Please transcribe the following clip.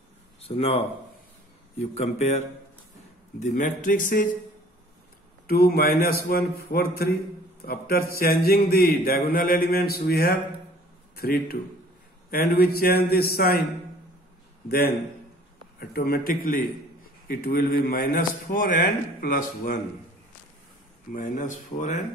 So now you compare the matrix is 2 minus 1 4 3. After changing the diagonal elements we have 3 2, and we change the sign, then automatically it will be minus 4 and plus 1, minus 4 and